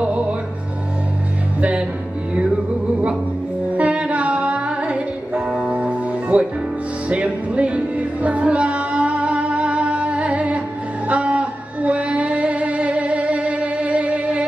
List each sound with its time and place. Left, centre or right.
1.6 s music: right
3.7 s music: right
11.1 s a sound: right